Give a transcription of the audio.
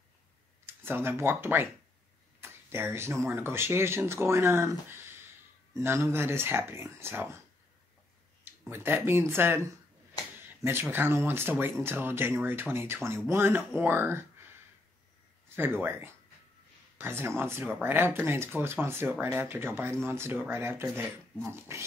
So they've walked away. There's no more negotiations going on. None of that is happening. So, with that being said, Mitch McConnell wants to wait until January 2021 or February. President wants to do it right after. Nancy Pelosi wants to do it right after. Joe Biden wants to do it right after.